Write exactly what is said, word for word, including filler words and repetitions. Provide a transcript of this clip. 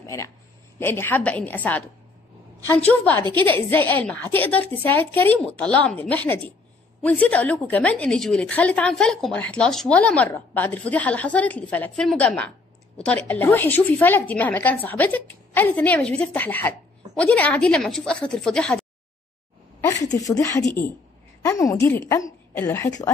مانع لاني حابة اني اساعده. هنشوف بعد كده إزاي ألما هتقدر تساعد كريم وتطلعه من المحنة دي. ونسيت أقول لكم كمان ان جويل اتخلت عن فلك وما راحتلهاش ولا مرة بعد الفضيحة اللي حصلت لفلك في المجمع. وطارق قال لها روحي شوفي فلك دي مهما كان صاحبتك، قالت ان هي مش بتفتح لحد، ودينا قاعدين لما نشوف اخره الفضيحة دي. اخره الفضيحة دي إيه؟ اما مدير الأمن اللي راحت له.